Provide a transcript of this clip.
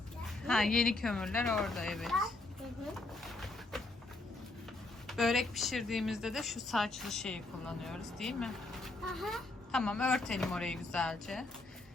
Ha, yeni kömürler orada, evet. Börek pişirdiğimizde de şu saçlı şeyi kullanıyoruz, değil mi? Aha. Tamam, örtelim orayı güzelce.